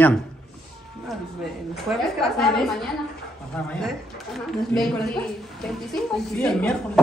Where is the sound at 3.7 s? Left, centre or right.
Centre.